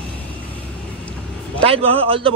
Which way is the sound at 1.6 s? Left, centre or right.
Centre.